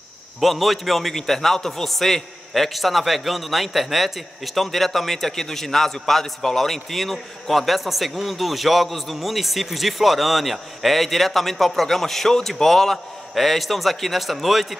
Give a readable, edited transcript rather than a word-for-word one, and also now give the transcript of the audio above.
Boa noite, meu amigo internauta, você que está navegando na internet. Estamos diretamente aqui do ginásio Padre Sival Laurentino com a 12º Jogos do município de Florânia. Diretamente para o programa Show de Bola. Estamos aqui nesta noite.